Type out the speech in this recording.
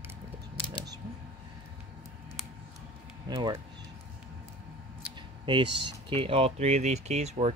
This one. It works. All three of these keys work.